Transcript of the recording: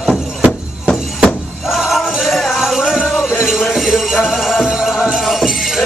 Someday I will be with you, girl.